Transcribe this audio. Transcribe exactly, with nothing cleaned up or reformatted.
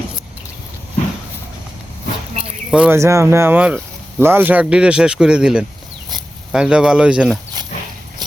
বড় ভাই সাহেব, আপনি আমার লাল শাক দিয়ে শেষ করে দিলেন, কাজটা ভালো হয়েছে না।